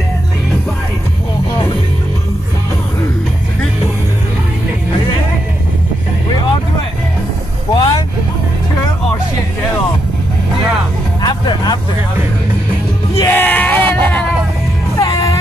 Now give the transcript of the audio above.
Are you ready? We all do it. One, two, oh shit, yellow. Yeah. After, after. Yeah!